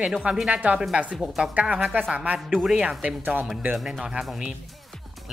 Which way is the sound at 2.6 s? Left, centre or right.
Centre.